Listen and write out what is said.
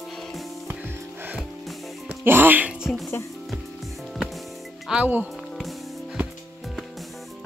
야, 진짜. 아우.